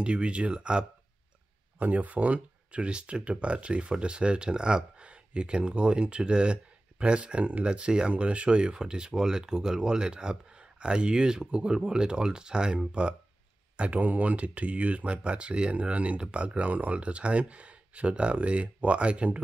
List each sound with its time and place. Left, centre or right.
0.0 s speech: right
1.8 s speech: right
13.7 s speech: right